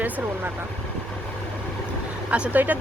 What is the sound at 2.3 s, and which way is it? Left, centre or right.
Speech, centre.